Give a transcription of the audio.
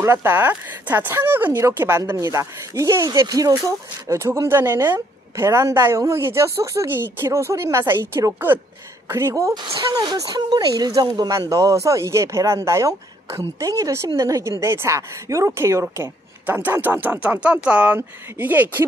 몰랐다. 자, 창흙은 이렇게 만듭니다. 이게 이제 비로소 조금 전에는 베란다용 흙이죠. 쑥쑥이 2kg, 소림마사 2kg 끝. 그리고 창흙을 3분의 1 정도만 넣어서 이게 베란다용 금땡이를 심는 흙인데, 자, 요렇게 짠짠짠짠짠짠짠. 이게